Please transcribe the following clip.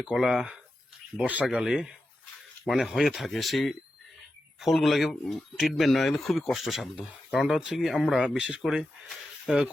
কলা বর্ষাকালে মানে হয়ে থাকে, সেই ফলগুলোকে ট্রিটমেন্ট নেওয়া কিন্তু খুবই কষ্টসাধ্য। কারণটা হচ্ছে কি, আমরা বিশেষ করে।